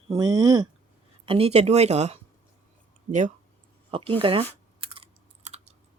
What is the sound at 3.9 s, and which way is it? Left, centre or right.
Chewing, right.